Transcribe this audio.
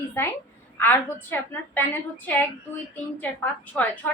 Design. আর হচ্ছে আপনার panel হচ্ছে 1 2 3 4 5 6, 6।